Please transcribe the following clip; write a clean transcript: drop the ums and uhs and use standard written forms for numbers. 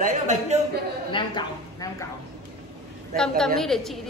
Đấy là bánh nưng. Nam cộng, Nam cộng. Cầm đi để chị.